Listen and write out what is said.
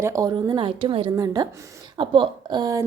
ഓരോന്നിനായിട്ടും വരുന്നുണ്ട്. അപ്പോൾ.